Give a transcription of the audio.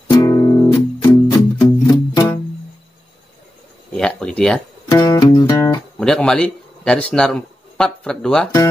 Ya, begitu ya. Kemudian kembali dari senar 4 fret 2.